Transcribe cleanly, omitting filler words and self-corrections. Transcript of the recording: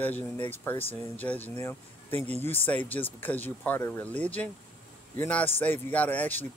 Judging the next person and judging them, thinking you safe just because you're part of religion. You're not safe. You got to actually